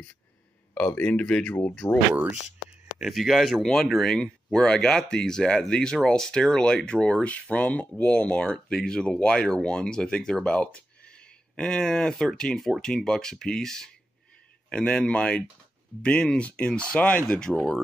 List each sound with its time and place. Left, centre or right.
0.7 s speech: left
1.8 s speech: left
3.0 s speech: centre